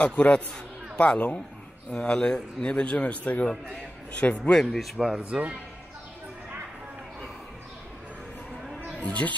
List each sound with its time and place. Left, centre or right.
0.0 s speech: left
1.9 s a man's voice: centre
4.4 s speech: centre
5.2 s speech: right
9.0 s speech: left